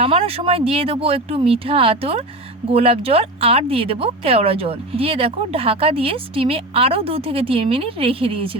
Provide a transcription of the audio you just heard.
নামানোর সময় দিয়ে দেবো একটু মিঠা আতর, গোলাপ জল আর দিয়ে দেবো কেওড়া জল। দিয়ে দেখো ঢাকা দিয়ে স্টিমে আরও 2 থেকে 3 মিনিট রেখে দিয়েছি।